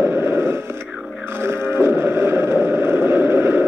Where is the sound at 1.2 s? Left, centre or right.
Right.